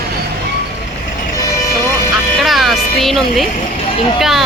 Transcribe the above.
So అక్కడ screen ఉంది ఇంకా.